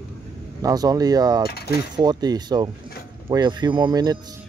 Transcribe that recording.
Now it's only 3:40, so wait a few more minutes.